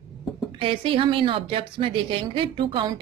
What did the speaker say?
ऐसे ही हम इन ऑब्जेक्ट्स में देखेंगे टू काउंट।